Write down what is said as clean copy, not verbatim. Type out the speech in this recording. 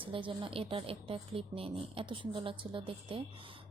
এই জন্য এটার একটা ক্লিপ নিয়ে নিই। এত সুন্দর লাগছিল দেখতে।